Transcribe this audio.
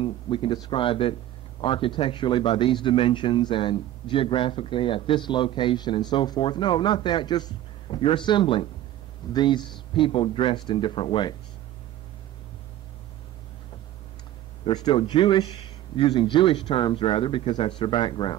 We can describe it architecturally by these dimensions and geographically at this location and so forth. No, not that. Just you're assembling these people dressed in different ways. They're still Jewish, using Jewish terms rather, because that's their background.